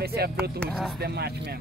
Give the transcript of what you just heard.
Esse é bruto, System Match mesmo.